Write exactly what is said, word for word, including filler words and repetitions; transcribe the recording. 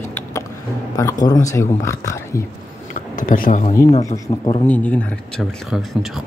Бараг гурван сая хүн багтахаар ийм одоо барилга байгаа. Энэ бол гурваны нэг нь харагдаж байгаа барилга ойлгомж.